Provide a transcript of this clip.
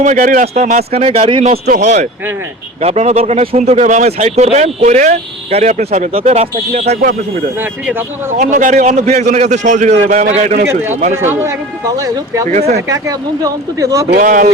সময় গাড়ি রাস্তার মাঝখানে গাড়ি নষ্ট হয়, হ্যাঁ হ্যাঁ, ঘাবড়ানোর দরকার নেই, সুন্দর করে বামে সাইড করবেন, করে গাড়ি আপনি সারবেন, যাতে রাস্তা ক্লিয়ার থাকবে, আপনার সুবিধা হয়। না ঠিক আছে, আপনার কথা অন্য গাড়ি অন্য দুই একজনের কাছে সহযোগিতা হবে, ভাই আমার গাড়িটা নষ্ট হয়েছে, মানুষ হবে। একদম খুব ভালো লাগে, সত্যি। ঠিক আছে? কাকে মন দিয়ে অন্তর দিয়ে দোয়া দোয়া।